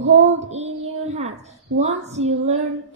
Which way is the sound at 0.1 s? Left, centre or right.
Right.